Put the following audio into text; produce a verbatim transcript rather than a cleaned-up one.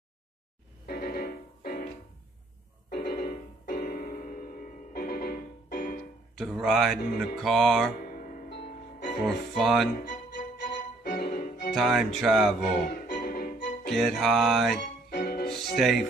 To ride in the car for fun, time travel, get high, stay.